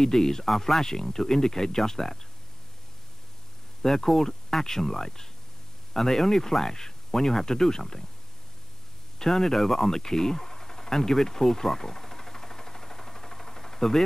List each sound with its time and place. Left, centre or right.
0.0 s speech: centre
3.8 s speech: centre
9.2 s a sound: centre